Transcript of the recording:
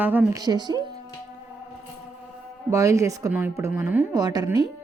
బాగా మిక్స్ చేసి బాయిల్ చేసుకుందాం. ఇప్పుడు మనము వాటర్ని.